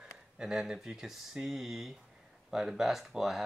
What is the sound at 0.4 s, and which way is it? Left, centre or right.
Speech, centre.